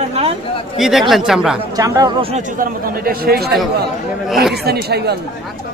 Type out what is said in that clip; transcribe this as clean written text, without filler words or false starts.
কি দেখলেন চামড়া? চামড়া রসুনের চুতার মতন, এটা সেই সাইওয়াল, পাকিস্তানি সাইওয়াল।